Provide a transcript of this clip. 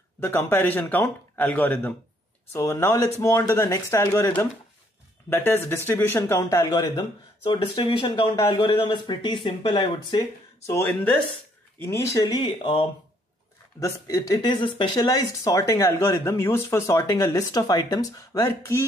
The comparison count algorithm. So now let's move on to the next algorithm, that is distribution count algorithm. So distribution count algorithm is pretty simple, I would say. So in this, initially, it is a specialized sorting algorithm used for sorting a list of items where key